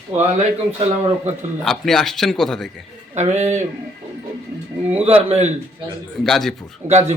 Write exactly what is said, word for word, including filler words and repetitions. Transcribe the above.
ওয়ালাইকুম সালাম রহমতুল্লাহ। আপনি আসছেন কোথা থেকে? আমি মুদার মেল। গাজীপুর। গাজীপুর।